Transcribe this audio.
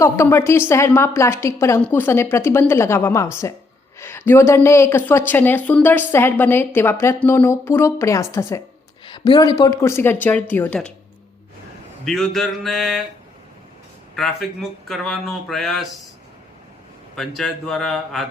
ઓક્ટોબરથી શહેરમાં પ્લાસ્ટિક પર અંકુશ અને પ્રતિબંધ લગાવવામાં આવશે. દિયોદરને એક સ્વચ્છ અને સુંદર શહેર બને તેવા પ્રયત્નોનો પૂરો પ્રયાસ થશે. Bureau report, કુર્સી Gajjar, Deodar. દિયોદરને traffic મુક્ત કરવાનો પ્રયાસ પંચાયત દ્વારા હાથ.